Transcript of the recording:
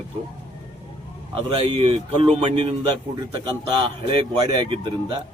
ಅದರ ಈ ಕಲ್ಲು ಮಣ್ಣಿನಿಂದ ಕೂಡಿರ್ತಕ್ಕಂಥ ಹಳೆ ಗೋಡೆ ಆಗಿದ್ದರಿಂದ.